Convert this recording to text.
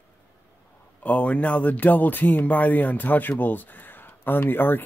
Oh, and now the double team by the Untouchables on the Ark.